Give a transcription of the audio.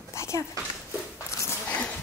Bye, Cap.